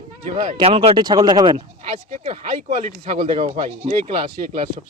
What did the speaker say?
জি ভাই। কেমন কোয়ালিটির ছাগল দেখাবেন? আজকে একটা হাই কোয়ালিটি ছাগল দেখাবো ভাই, এ ক্লাস সব।